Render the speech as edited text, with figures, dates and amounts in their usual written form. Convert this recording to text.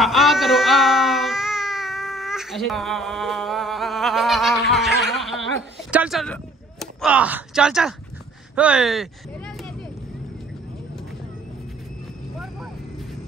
आ करो, आ। चल, चल। चल, चल। ओए।